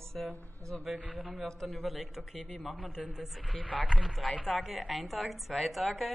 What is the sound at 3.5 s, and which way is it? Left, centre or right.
Speech, left.